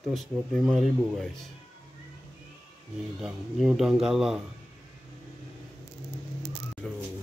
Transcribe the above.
125.000 guys. Ini udang gala.